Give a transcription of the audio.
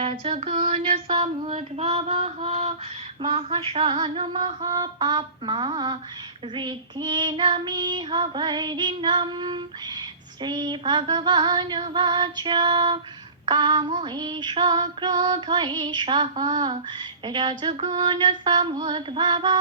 রজগুণসমুদ্ভবঃ মহাশান মহাপাপ্মা বিদ্ধি ন মেহ বৈরিণম। শ্রীভগবানুবাচ। কামো এষ ক্রোধ এষঃ রজগুণসমুদ্ভবঃ।